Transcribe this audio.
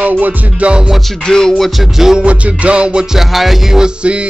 What you don't, what you do, what you do, what you don't, what you hire you will see.